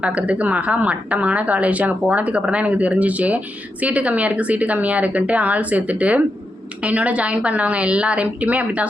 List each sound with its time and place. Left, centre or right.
0.0 s speech: right